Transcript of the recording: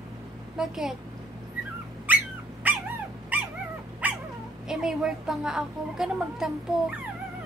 Bakit? Eh, may work pa nga ako. Huwag ka na magtampo.